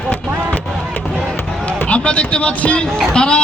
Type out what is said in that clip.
আমরা দেখতে পাচ্ছি তারা।